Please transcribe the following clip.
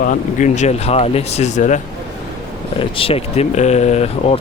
An güncel hali sizlere çektim.